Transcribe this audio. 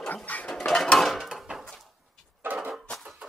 Ouch.